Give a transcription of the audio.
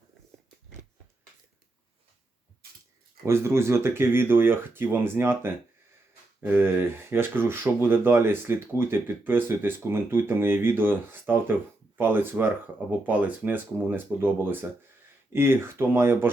Ось, друзі, отаке відео я хотів вам зняти. Я ж кажу, що буде далі, слідкуйте, підписуйтесь, коментуйте моє відео, ставте палець вверх або палець вниз, кому не сподобалося. І хто має бажання.